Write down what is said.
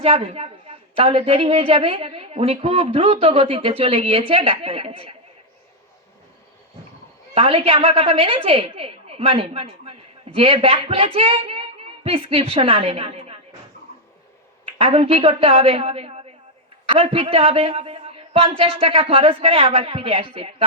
যাবে, তাহলে দেরি হয়ে যাবে। উনি খুব দ্রুত গতিতে চলে গিয়েছে ডাক্তারের কাছে। তাহলে কি আমার কথা মেনেছে? মানে যে ব্যাগ খুলেছে, প্রেসক্রিপশন আনেনি। এখন কি করতে হবে? আবার ফিরতে হবে। 50 টাকা খরচ করে আবার ফিরে আসছে।